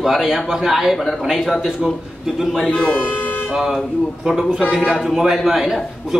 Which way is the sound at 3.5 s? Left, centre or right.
Centre.